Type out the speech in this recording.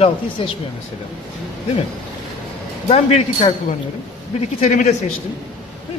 6'yı seçmiyor mesela. Değil mi? Ben 1-2 tel kullanıyorum. 1-2 telimi de seçtim. Değil mi?